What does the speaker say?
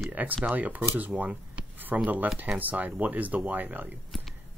The x value approaches 1 from the left-hand side. What is the y value?